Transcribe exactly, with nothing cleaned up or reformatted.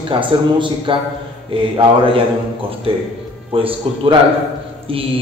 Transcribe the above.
Hacer música, eh, ahora ya de un corte pues cultural y.